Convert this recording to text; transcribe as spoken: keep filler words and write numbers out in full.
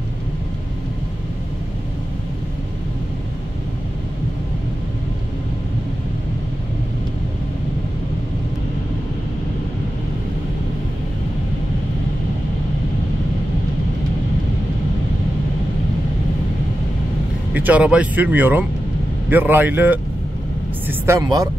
Hiç arabayı sürmüyorum. Bir raylı sistem var.